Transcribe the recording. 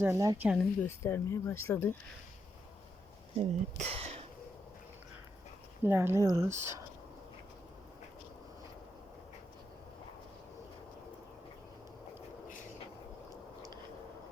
Güzeller kendini göstermeye başladı. Evet. İlerliyoruz.